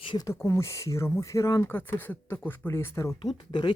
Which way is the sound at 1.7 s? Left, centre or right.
Left.